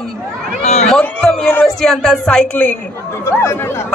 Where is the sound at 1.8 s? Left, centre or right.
Centre.